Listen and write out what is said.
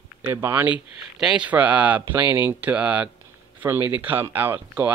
Hey, Bonnie, thanks for planning to for me to go